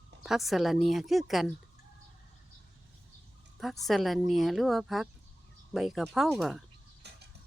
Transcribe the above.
ผักสะระแหน่คือกัน ผักสะระแหน่หรือว่าผักใบกะเพราก็